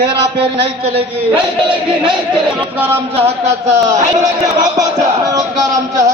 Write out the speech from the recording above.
हेराफेरी नहीं चलेगी. नहीं चलेगी, नहीं चलेगी. रोजगार आमच्या हक्काचा. नाही कोणाच्या बापाचा. रोजगार आमच्या.